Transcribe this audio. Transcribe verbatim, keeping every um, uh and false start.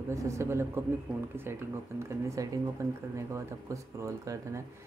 सबसे पहले आपको अपने फ़ोन की सेटिंग ओपन करनी है। सेटिंग ओपन करने के बाद आपको स्क्रॉल कर देना है।